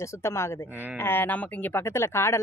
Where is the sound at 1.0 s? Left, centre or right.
Left.